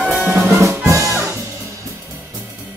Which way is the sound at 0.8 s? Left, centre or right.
Right.